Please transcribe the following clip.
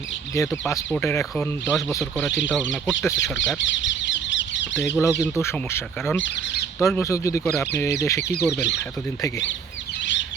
যেহেতু পাসপোর্টের এখন 10 বছর করার চিন্তা ভাবনা করতেছে সরকার, তো এগুলোও কিন্তু সমস্যা। কারণ 10 বছর যদি করে আপনি এই দেশে কি করবেন এতদিন থেকে?